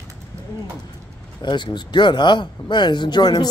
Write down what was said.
Ice cream's good, huh? Man, he's enjoying himself.